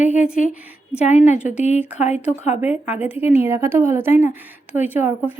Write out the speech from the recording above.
রেখেছি, জানি না যদি খাই তো খাবে, আগে থেকে নিয়ে রাখা তো ভালো, তাই না? তো ওই যে অর্ক।